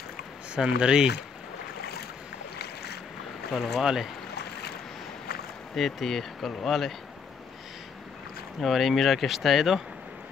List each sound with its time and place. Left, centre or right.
0.6 s speech: centre
3.5 s speech: centre
3.8 s speech: centre
5.8 s speech: centre
8.5 s speech: centre